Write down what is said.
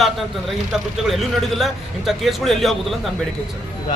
ಅಂತಂದ್ರೆ ಇಂಥ ಕೃತ್ಯಗಳು ಎಲ್ಲೂ ನಡೆಯೋದಿಲ್ಲ, ಇಂಥ ಕೇಸ್ಗಳು ಎಲ್ಲಿ ಆಗೋದಿಲ್ಲ ಅಂತ ನಾನು ಬೇಡಿಕೆ ಐತೆ ಸರ್.